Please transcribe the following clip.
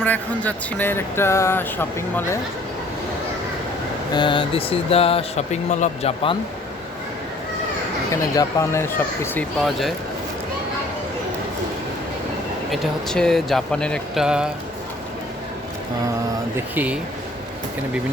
আমরা এখন যাচ্ছি একটা শপিং মলে। This is the shopping mall of Japan. এখানে জাপানের সব কিছুই পাওয়া যায়। এটা হচ্ছে জাপানের একটা, দেখি এখানে বিভিন্ন।